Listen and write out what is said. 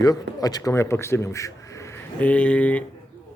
Açıklama yapmak istemiyormuş.